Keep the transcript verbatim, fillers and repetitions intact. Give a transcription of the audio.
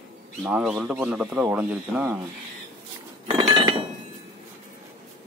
நாங்கள் வெல்டு பண்ண இடத்துல உடஞ்சிருச்சுன்னா.